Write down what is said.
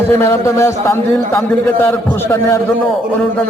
Man of the match তানজিলকে তার পুরস্কার নেওয়ার জন্য অনুরোধ।